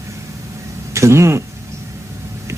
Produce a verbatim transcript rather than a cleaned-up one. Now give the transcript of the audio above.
ถึง